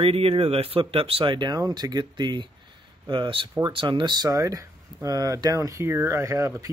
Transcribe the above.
Radiator that I flipped upside down to get the supports on this side. Down here I have a